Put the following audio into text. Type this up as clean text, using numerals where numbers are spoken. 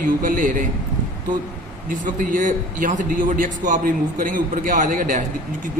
You का ले रहे हैं, तो जिस वक्त ये यहाँ से D over D x को आप रिमूव करेंगे, ऊपर क्या आ जाएगा? डैश।